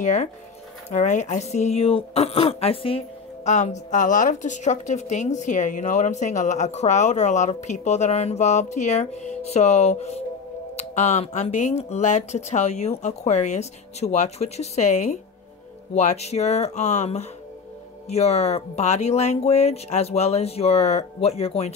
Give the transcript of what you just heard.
Here. All right, I see you. I see a lot of destructive things here. You know what I'm saying? A crowd or a lot of people that are involved here. So I'm being led to tell you, Aquarius, to watch what you say, watch your body language, as well as what you're going